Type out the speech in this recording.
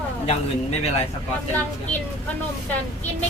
อย่างอื่นไม่เป็นไรสกอต กำลังกินขนมกันกินไม่